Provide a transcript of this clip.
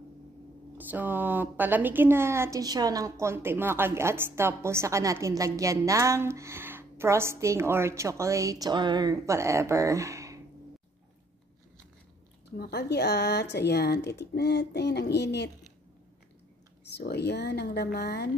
So, palamigin na natin siya ng konti, mga kagats. Tapos, saka natin lagyan ng frosting or chocolate or whatever. Mga kagiats, ayan, titikman natin ang init. So, ayan ang laman.